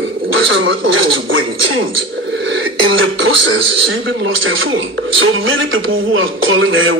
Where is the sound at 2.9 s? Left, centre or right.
Right.